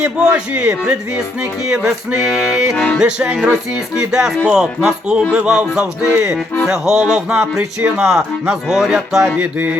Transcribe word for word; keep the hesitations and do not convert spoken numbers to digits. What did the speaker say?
Божі, предвісники весни, лишень російський деспот нас убивав завжди. Це головна причина нас горя та біди.